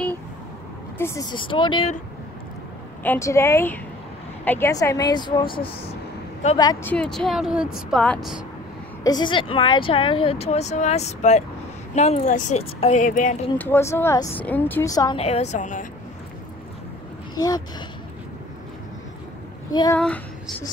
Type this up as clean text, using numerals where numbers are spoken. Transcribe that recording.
This is the Store Dude, and today, I guess I may as well just go back to a childhood spot. This isn't my childhood Toys R Us, but nonetheless, it's an abandoned Toys R Us in Tucson, Arizona. Yep. Yeah.